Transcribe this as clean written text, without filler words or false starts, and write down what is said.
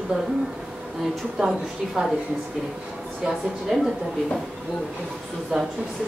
Çok daha güçlü ifade etmesi gerek. Siyasetçilerin de tabii bu hukuksuzluğa. Çünkü siz